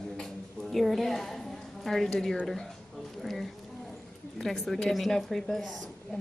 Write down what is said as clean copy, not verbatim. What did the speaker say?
Ureter. I already did ureter. Right here. Connects to the kidney. No prepuce.